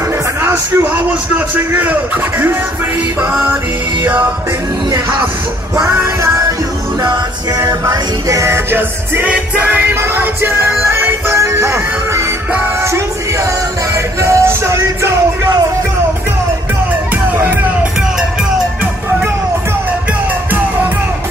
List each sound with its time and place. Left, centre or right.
0.4 s a man's voice: centre
4.0 s a man's voice: right
7.0 s music: right
8.3 s music: right
8.7 s a man's voice: right
11.3 s music: right
14.2 s music: right